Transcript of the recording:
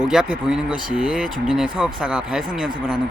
여기 앞에 보이는 것이 좀 전에 서업사가 발성 연습을 하는.